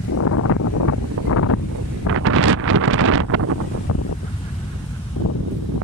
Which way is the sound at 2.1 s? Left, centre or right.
Right.